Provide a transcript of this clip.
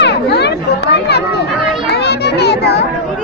আমার খুব ভালো লাগছে, আমি এটা নেবো।